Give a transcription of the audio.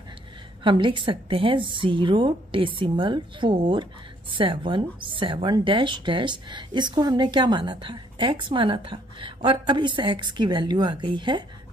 हम लिख सकते हैं 0.477 डैश डैश। इसको हमने क्या माना था, x माना था, और अब इस x की वैल्यू आ गई है।